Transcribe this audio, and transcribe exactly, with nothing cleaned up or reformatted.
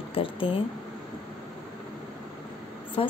करते हैं। फर्स्ट।